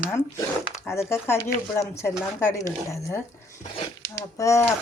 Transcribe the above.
அதுக்கு கஜு பிளம்ஸ் எல்லாம் கடி விட்டது. அப்போ.